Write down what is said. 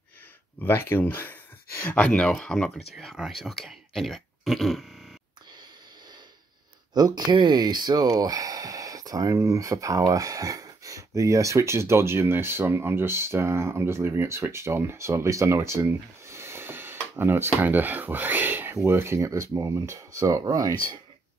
Vacuum. I don't know. I'm not going to do that. All right. Okay. Anyway. Okay, so time for power. The switch is dodgy in this, so I'm just leaving it switched on. So at least I know it's in. I know it's kind of working at this moment. So right.